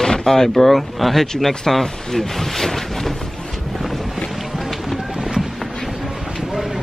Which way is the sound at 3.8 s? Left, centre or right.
Centre.